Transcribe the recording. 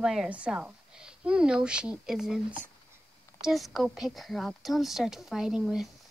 By herself. You know she isn't. Just go pick her up. Don't start fighting with.